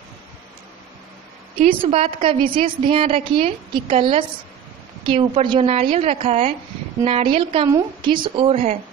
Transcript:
इस बात का विशेष ध्यान रखिए कि कलश के ऊपर जो नारियल रखा है, नारियल का मुंह किस ओर है।